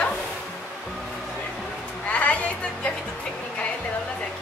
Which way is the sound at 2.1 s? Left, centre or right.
Centre.